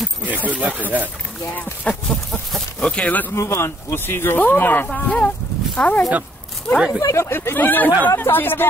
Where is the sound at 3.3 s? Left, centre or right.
Left.